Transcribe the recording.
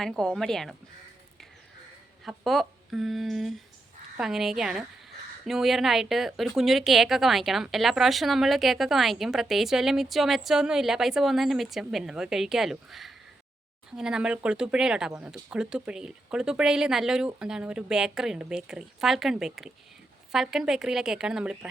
കോമഡിയാണ്. അപ്പോൾ അങ്ങനെയൊക്കെയാണ്. ന്യൂ ഇയറിനായിട്ട് ഒരു കുഞ്ഞൊരു കേക്കൊക്കെ വാങ്ങിക്കണം. എല്ലാ പ്രാവശ്യവും നമ്മൾ കേക്കൊക്കെ വാങ്ങിക്കും. പ്രത്യേകിച്ച് വലിയ മിച്ചോ മെച്ചോ ഒന്നുമില്ല, പൈസ പോകുന്നതന്നെ മിച്ചം. പിന്നെ നമുക്ക് കഴിക്കാമല്ലോ. അങ്ങനെ നമ്മൾ കുളത്തൂപ്പുഴയിലോട്ടാണ് പോകുന്നത്. കുളത്തൂപ്പുഴയിൽ നല്ലൊരു എന്താണ് ഒരു ബേക്കറി ഉണ്ട്. Bakery, falcon bakery. Falcon ബേക്കറിയിലെ കേക്കാണ് നമ്മൾ.